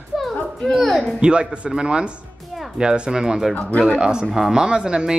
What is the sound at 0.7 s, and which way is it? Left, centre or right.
Speech, centre.